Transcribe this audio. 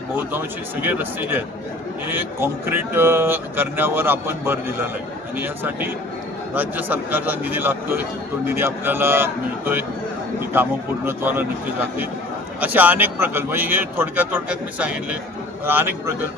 बहुतांशी सगळे रस्ते जे आहेत ते कॉन्क्रीट करण्यावर आपण भर दिलेला आहे आणि यासाठी राज्य सरकारचा निधी लागतोय, तो निधी आपल्याला मिळतोय, ती कामं पूर्णत्वाला नक्की जातील. असे अनेक प्रकल्प, म्हणजे हे थोडक्यात थोडक्यात मी सांगितले, पण अनेक प्रकल्प.